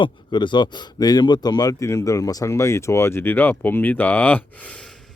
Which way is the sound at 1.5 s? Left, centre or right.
Left.